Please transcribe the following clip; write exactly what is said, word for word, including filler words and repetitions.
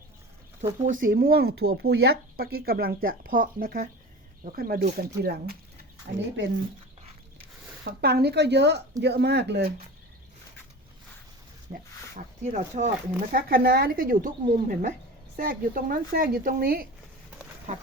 ถั่วพูสีม่วง ถั่วพูยักษ์ป้ากิ๊กกำลังจะเพาะนะคะเราค่อยมาดูกันทีหลัง อันนี้เป็นผักปังนี่ก็เยอะเยอะมากเลย เนี่ยผักที่เราชอบเห็นไหมคะคะน้านี่ก็อยู่ทุกมุมเห็นไหมแทรกอยู่ตรงนั้นแทรกอยู่ตรงนี้